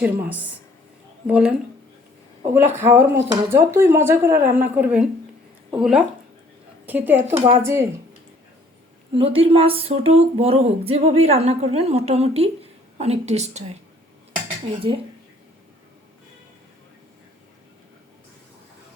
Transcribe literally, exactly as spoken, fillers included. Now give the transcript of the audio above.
মাছ বলেন, ওগুলা খাওয়ার মতো না। যতই মজা করে রান্না করবেন ওগুলা খেতে এত বাজে। নদীর মাছ ছোটো হোক বড় হোক, যেভাবেই রান্না করবেন মোটামুটি অনেক টেস্ট হয়। এই যে।